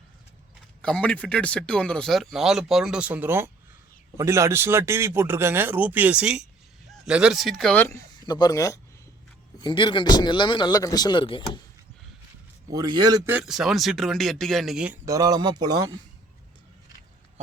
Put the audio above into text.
Company fitted set வந்துடும் sir. நாலு power Windows வந்துடும். வண்டியில் அடிஷ்னலாக டிவி போட்டிருக்காங்க. Roof AC, leather seat cover. இந்த பாருங்கள், இன்டீரியர் கண்டிஷன் எல்லாமே நல்ல கண்டிஷனில் இருக்குது. ஒரு ஏழு பேர், 7 சீட்டர் வண்டி எர்டிகா. இன்றைக்கி தாராளமாக போகலாம்.